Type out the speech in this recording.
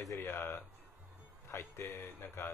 イゼリア入ってなんか。